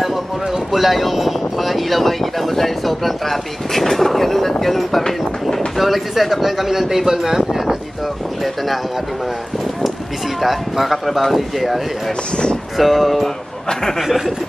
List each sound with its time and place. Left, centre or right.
0.0 s speech: centre
10.4 s speech: centre